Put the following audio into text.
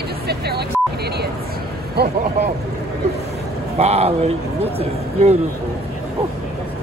Just sit there like idiots. Violating. This is beautiful.